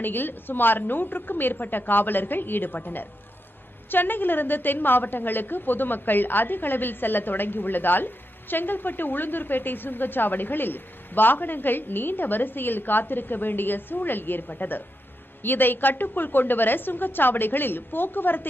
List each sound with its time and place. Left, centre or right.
0.0 s a woman's voice: left